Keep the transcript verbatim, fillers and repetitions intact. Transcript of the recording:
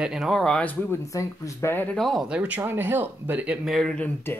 In our eyes, we wouldn't think was bad at all. They were trying to help, but it merited them death.